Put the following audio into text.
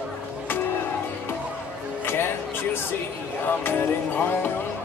Can't you see I'm heading home?